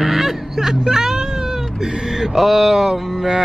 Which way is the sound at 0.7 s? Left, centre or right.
Centre.